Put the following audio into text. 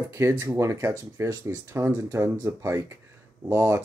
Kids who want to catch some fish, there's tons and tons of pike. Lots.